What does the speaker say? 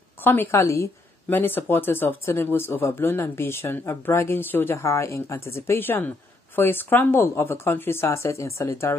Comically, many supporters of Tinubu's overblown ambition are bragging shoulder high in anticipation for a scramble of the country's assets in solidarity.